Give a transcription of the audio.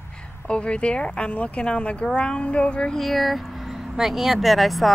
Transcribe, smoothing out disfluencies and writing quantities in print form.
Over there, I'm looking on the ground over here. My aunt that I saw